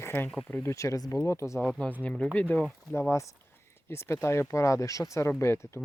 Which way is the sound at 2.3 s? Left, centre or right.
Left.